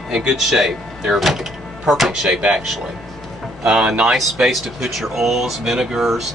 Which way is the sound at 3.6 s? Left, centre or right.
Centre.